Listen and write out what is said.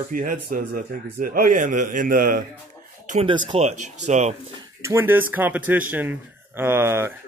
Head studs, I think, is it. Oh yeah, in the twin disc clutch. So twin disc competition.